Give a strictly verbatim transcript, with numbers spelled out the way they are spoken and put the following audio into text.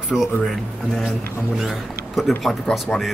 Filter in, and then I'm gonna put the Pipercross one in.